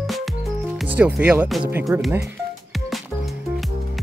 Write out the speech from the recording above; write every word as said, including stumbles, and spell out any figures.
You can still feel it. There's a pink ribbon there.